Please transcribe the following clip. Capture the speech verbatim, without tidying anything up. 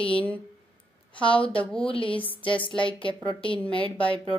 How the wool is just like a protein made by protein.